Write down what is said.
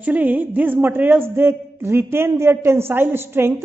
Actually, these materials, they retain their tensile strength.